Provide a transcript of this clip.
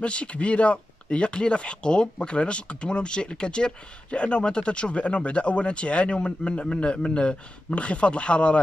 ماشي كبيرة، هي قليله في حقهم، ما كرهناش نقدموا لهم الشيء الكثير، لأنهم انت تتشوف بأنهم بعدا اولا تعانيوا من انخفاض الحرارة.